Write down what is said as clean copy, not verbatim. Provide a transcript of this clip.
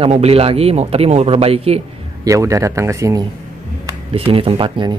Nggak mau beli lagi, tapi mau perbaiki, ya udah datang ke sini. Di sini tempatnya nih.